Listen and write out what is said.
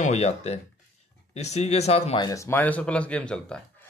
हो जाते हैं। इसी के साथ माइनस माइनस और प्लस गेम चलता है।